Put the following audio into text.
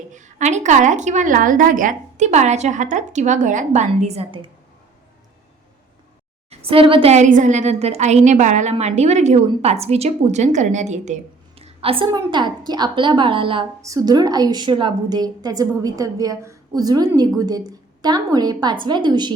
आणि काळ्या किंवा लाल धाग्यात ती बाळाच्या हातात किंवा गळ्यात बांधली जाते. सर्व तयारी झाल्यानंतर आईने बाळाला मांडीवर घेऊन पाचवीचे पूजन करण्यात येते. असं म्हणतात की आपल्या बाळाला सुदृढ आयुष्य लाभू दे, त्याचं भवितव्य उजळून निघू देत, त्यामुळे पाचव्या दिवशी.